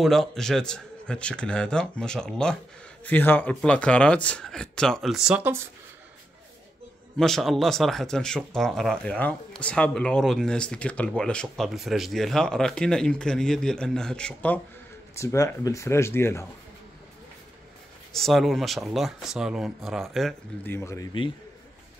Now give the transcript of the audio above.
الأولى جات بهذا الشكل هذا ما شاء الله، فيها البلاكارات حتى السقف ما شاء الله. صراحة شقة رائعة. أصحاب العروض، الناس اللي كيقلبوا على شقة بالفراش ديالها، راه كاينة إمكانية ديال أن هاد الشقة تباع بالفراش ديالها. الصالون ما شاء الله صالون رائع بلدي مغربي.